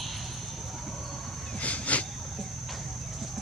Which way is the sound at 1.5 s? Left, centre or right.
Left.